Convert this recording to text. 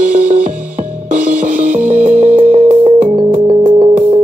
(no speech)